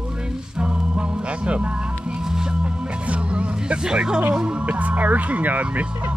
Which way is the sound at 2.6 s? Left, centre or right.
Right.